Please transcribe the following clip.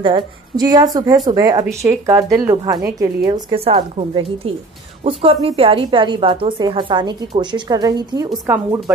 अंदर जिया सुबह सुबह अभिषेक का दिल लुभाने के लिए उसके साथ घूम रही थी। उसको अपनी प्यारी प्यारी बातों से हंसाने की कोशिश कर रही थी। उसका मूड।